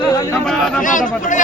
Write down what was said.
थांबा, थांबा, थांबा.